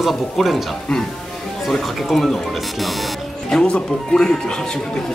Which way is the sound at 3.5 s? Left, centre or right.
Centre.